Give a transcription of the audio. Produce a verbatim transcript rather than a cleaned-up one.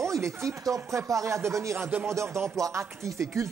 Il est tip-top préparé à devenir un demandeur d'emploi actif et cultivé.